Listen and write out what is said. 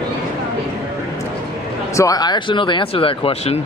So I actually know the answer to that question.